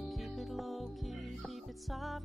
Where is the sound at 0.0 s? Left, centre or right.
Centre.